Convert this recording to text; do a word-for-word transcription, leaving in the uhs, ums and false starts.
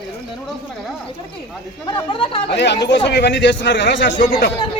నేను కూడా వస్తున్నా కదా. ఎక్కడికి? మరి అప్పటిదాకా అదే అందుకోసం ఇవన్నీ చేస్తున్నారు కదా సార్, షోపుట్టం.